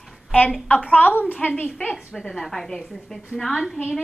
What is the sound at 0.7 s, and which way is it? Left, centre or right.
A woman's voice, left.